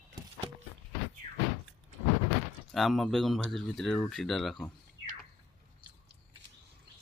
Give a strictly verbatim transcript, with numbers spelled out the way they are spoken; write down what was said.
আম্মা, বেগুন ভাজির ভিতরে রুটিটা রাখো।